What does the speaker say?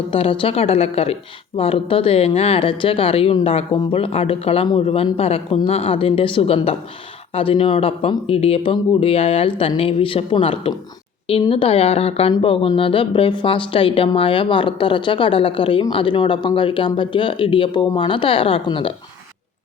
വറുത്തരച്ച കടലക്കറി. വറുത്ത തേങ്ങ അരച്ച കറി ഉണ്ടാക്കുമ്പോൾ അടുക്കള മുഴുവൻ പരക്കുന്ന അതിന്റെ സുഗന്ധം. അതിനോടൊപ്പം ഇടിയപ്പം കൂടിയായാൽ തന്നെ വിശപ്പുണർത്തും. ഇന്ന് തയ്യാറാക്കാൻ പോകുന്നത് ബ്രേക്ക്ഫാസ്റ്റ് ഐറ്റമായ വറുത്തരച്ച കടലക്കറിയും അതിനോടൊപ്പം കഴിക്കാൻ പറ്റിയ ഇടിയപ്പവുമാണ് തയ്യാറാക്കുന്നത്.